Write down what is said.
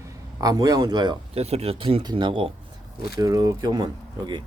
아, 모양은 좋아요. 쇳소리도 팅팅 나고, 이것도 이렇게 오면 여기.